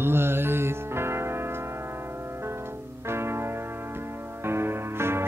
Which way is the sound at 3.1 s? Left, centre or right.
Right.